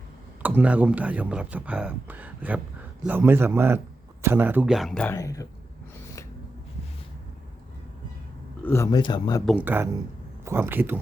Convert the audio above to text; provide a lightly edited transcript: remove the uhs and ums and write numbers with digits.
ก้มหน้าก้มตายอมรับสภาพนะครับ เราไม่สามารถชนะทุกอย่างได้ครับ เราไม่สามารถบงการความคิดของ